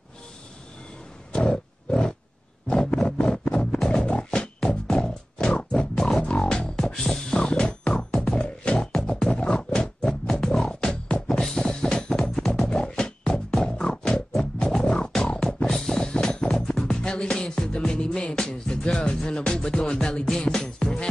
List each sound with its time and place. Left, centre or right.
1.3 s wild animals: left
2.7 s a sound: centre
3.5 s music: centre
7.0 s music: centre
7.3 s music: left
11.4 s music: centre
15.7 s music: centre
16.0 s music: centre